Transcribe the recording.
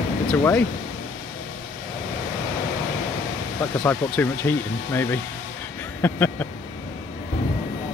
It's away. That's because I put too much heat in, maybe.